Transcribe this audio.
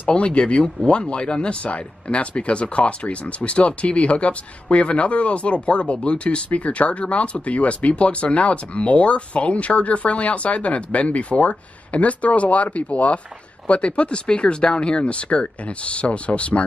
Only give you one light on this side, and that's because of cost reasons. We still have TV hookups. We have another of those little portable Bluetooth speaker charger mounts with the USB plug, so now it's more phone charger friendly outside than it's been before. And this throws a lot of people off, but they put the speakers down here in the skirt, and it's so, so smart.